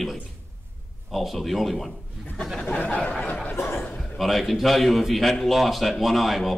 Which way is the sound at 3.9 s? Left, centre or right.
Centre.